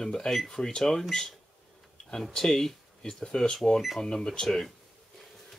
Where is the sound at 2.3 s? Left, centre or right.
Centre.